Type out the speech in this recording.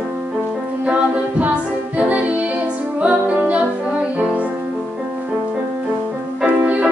And all the possibilities are opened up for you. You